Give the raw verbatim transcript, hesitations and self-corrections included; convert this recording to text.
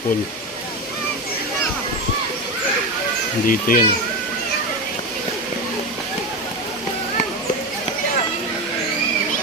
Pool. Dito yun.